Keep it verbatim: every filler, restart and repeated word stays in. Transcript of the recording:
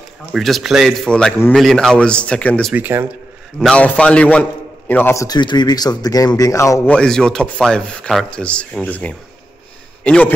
We've just played for like a million hours Tekken this weekend. Now, I finally want, you know, after two, three weeks of the game being out, what is your top five characters in this game? In your opinion?